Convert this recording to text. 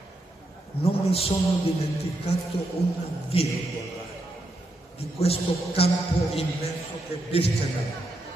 Non mi sono dimenticato una virgola di questo campo immenso che è Birkenau.